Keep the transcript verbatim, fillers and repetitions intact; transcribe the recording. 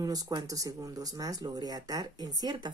Unos cuantos segundos más logré atar en cierta